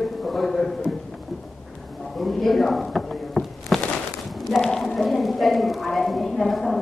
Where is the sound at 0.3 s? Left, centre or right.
Centre.